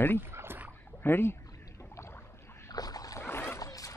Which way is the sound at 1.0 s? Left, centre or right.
Left.